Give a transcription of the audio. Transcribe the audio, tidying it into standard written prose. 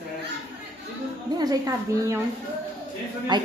Bem ajeitadinho. Aí